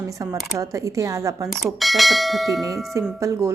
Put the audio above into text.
समर्थ. तर इथे आज आपण सोप्या पद्धतीने सिंपल गोल.